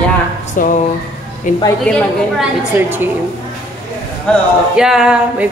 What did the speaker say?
Yeah, so invite them again. It's Sir Jim. Hello. Yeah, we